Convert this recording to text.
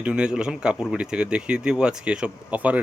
Video নিয়ে চলে আসলাম কাপড় বিডি থেকে, দেখিয়ে দিব আজকে এসব অফারের।